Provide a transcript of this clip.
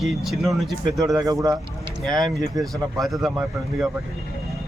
చిన్నోడి నుంచి పెద్దోడి దాకా కూడా న్యాయం చెప్పేసిన బాధ్యత మాపై ఉంది కాబట్టి.